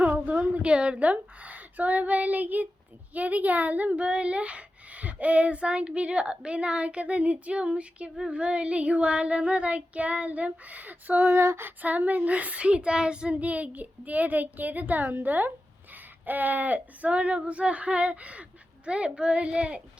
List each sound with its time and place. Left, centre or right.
0.0 s a sound: right
3.2 s speech: right
11.3 s female singing: right
11.8 s speech: right